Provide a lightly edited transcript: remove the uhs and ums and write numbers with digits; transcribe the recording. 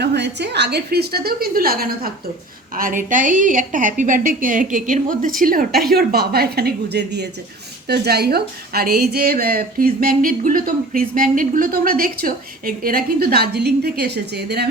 হয়েছে। আগের ফ্রিজটাতেও কিন্তু লাগানো থাকতো, আর এটাই একটা হ্যাপি বার্থডে কেকের মধ্যে ছিল, ওটাই ওর বাবা এখানে গুঁজে দিয়েছে। তো যাই হোক, আর এই যে ফ্রিজ ম্যাগনেটগুলো তোমরা দেখছো, এরা কিন্তু দার্জিলিং থেকে এসেছে। এদের আমি